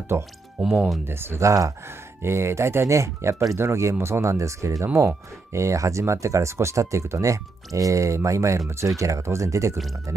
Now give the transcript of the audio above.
と思うんですが、大体ね、やっぱりどのゲームもそうなんですけれども、始まってから少し経っていくとね、まあ今よりも強いキャラが当然出てくるのでね。